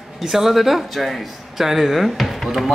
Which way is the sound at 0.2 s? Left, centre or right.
Centre.